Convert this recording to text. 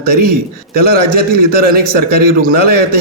तरीही त्याला राज्यातील इतर अनेक सरकारी रुग्णालयात.